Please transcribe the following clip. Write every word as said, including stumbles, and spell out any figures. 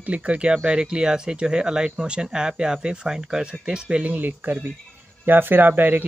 Click करके आप directly यहाँ से जो है Alight motion app यहाँ पे फाइंड कर सकते हैं स्पेलिंग लिख कर भी, या फिर आप डायरेक्टली।